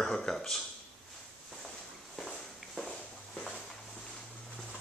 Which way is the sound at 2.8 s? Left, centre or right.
Centre.